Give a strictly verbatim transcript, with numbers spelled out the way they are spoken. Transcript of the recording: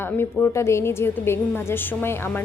আমি পুরোটা দিইনি, যেহেতু বেগুন ভাজার সময় আমার।